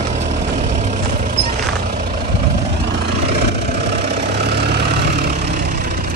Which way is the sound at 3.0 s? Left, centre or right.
Right.